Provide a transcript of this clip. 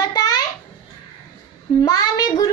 बताएं। माँ में गुरु।